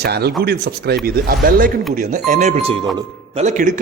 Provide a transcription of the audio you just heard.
Channel കൂടി ഒന്ന് subscribe ചെയ്ത് ആ ബെല്ലൈക്കൺ കൂടി ഒന്ന് എനേബിൾ ചെയ്തോളൂ. നല്ല കിടുക്ക.